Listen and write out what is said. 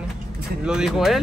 Lo dijo él.